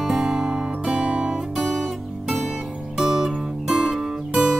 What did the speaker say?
(no speech)